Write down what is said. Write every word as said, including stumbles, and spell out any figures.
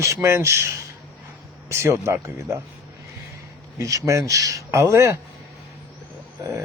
Більш-менш всі однакові, да? Більш-менш, але.